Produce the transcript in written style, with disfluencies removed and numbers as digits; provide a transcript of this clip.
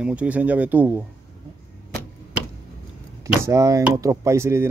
Muchos dicen llave tubo. Quizá en otros países le dirán.